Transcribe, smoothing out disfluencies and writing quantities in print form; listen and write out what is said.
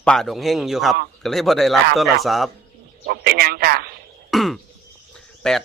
ป่าดงเฮงอยู่ครับ ก็เลยบ่ได้รับโทรศัพท์ บ่เป็นหยังจ้ะ 8